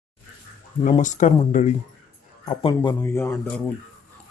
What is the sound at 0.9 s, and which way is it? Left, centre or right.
A man's voice, left.